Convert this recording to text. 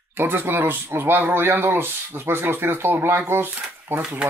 Entonces cuando los vas rodeando, después que los tienes todos blancos, pones tus